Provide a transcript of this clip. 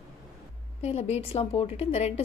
இப்போ இதில் பீட்ஸ்லாம் போட்டுட்டு இந்த ரெண்டு